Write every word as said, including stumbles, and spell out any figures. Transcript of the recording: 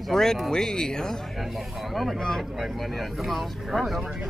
Bread way, huh? My money on Jesus Christ.